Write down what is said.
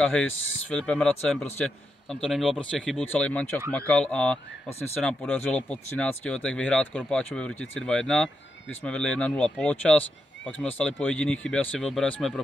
S Filipem Racem, prostě tam to nemělo prostě chybu, celý manšaft makal a vlastně se nám podařilo po 13 letech vyhrát Kropáčovi Vrtici 2-1, kdy jsme vedli 1-0 poločas, pak jsme dostali po jediný chybě asi v obraně jsme pro.